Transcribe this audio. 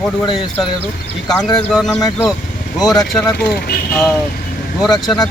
కూడా చేస్తలేరు. ఈ కాంగ్రెస్ గవర్నమెంట్లో గోరక్షణకు.